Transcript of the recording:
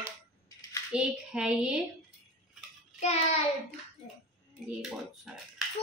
एक है ये कौन सा है?